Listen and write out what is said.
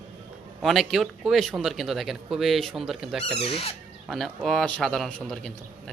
অনেক কিউট, খুবই সুন্দর কিন্তু দেখেন, খুবই সুন্দর কিন্তু একটা বেবি, মানে অসাধারণ সুন্দর কিন্তু।